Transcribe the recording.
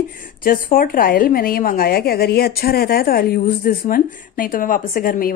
Just for trial मैंने ये मंगाया कि अगर ये अच्छा रहता है तो I use this one, नहीं तो मैं वापस से घर में ही।